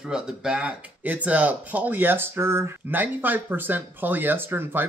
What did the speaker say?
Throughout the back. It's a polyester, 95% polyester and 5%